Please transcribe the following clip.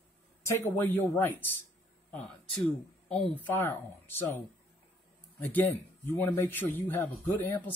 take away your rights to own firearms. So again, you want to make sure you have a good ample